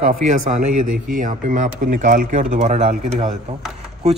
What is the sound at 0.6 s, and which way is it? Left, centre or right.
Speech, right.